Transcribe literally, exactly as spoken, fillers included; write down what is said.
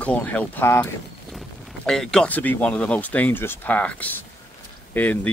Cornhill Park. It got to be one of the most dangerous parks in the